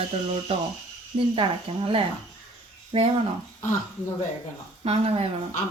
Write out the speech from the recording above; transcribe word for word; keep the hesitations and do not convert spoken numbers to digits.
പറ്റുള്ളൂ കേട്ടോ. ഇതിന് അടയ്ക്കണം അല്ലേ? വേവണോ? ആ, ഒന്ന് വേകണം. മാങ്ങ വേവണം. ആ.